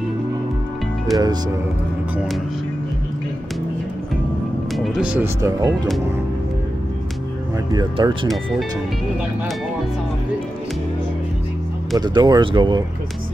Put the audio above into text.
Yeah, it's in the corners. Oh, this is the older one. Might be a 13 or 14. But the doors go up.